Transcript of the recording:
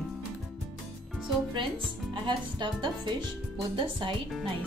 So friends, I have stuffed the fish both the side nicely.